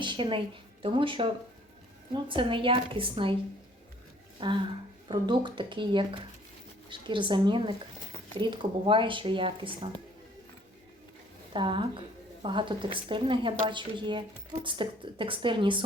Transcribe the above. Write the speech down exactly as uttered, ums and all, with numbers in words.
Тому що, ну, це неякісний продукт, такий як шкірзамінник. Рідко буває, що якісно. Так, багато текстильних я бачу є. Тут текстильні.